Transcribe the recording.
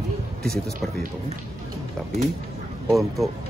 Di situ seperti itu. Tapi untuk